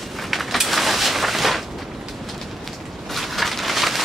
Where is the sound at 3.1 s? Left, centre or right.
Centre.